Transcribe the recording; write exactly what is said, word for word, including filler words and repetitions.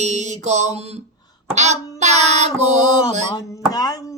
곰 아빠 곰은.